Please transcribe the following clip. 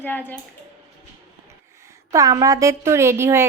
যাওয়া যাক। তো আমাদের তো রেডি হয়ে।